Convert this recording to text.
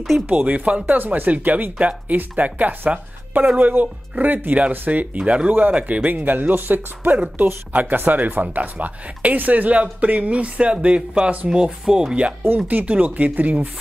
Tipo de fantasma es el que habita esta casa, para luego retirarse y dar lugar a que vengan los expertos a cazar el fantasma. Esa es la premisa de Phasmophobia, un título que triunfó.